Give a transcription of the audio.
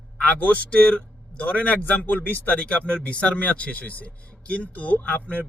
আগস্টের ধরেন এক্সাম্পল 20 তারিখে আপনার ভিসার মেয়াদ শেষ হয়েছে, কিন্তু আপনার